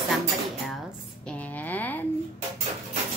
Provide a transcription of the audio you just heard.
Somebody else and.